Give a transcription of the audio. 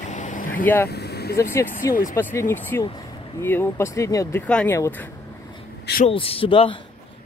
Я изо всех сил, из последних сил и последнее дыхание вот шел сюда.